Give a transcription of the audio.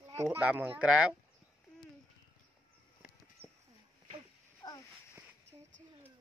ពោះដាំខាងក្រៅ។